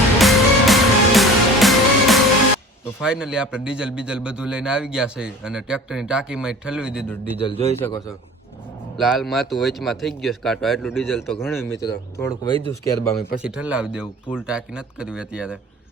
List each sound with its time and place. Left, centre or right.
0.2 s music: centre
3.0 s a man's voice: centre
7.3 s speech: centre
9.0 s a man's voice: centre
13.3 s a man's voice: centre